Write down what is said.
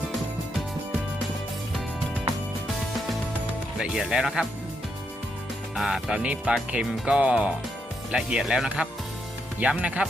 ละเอียดแล้วนะครับ ตอนนี้ปลาเค็มก็ ละเอียดแล้วนะครับ ย้ำนะครับ